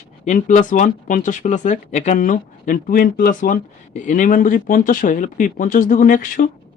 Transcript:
N plus 1, 50 plus 1 51, then 2n plus 1, N এর মান বুঝি 50 হয়, তাহলে কি 50 দুগুণ 100।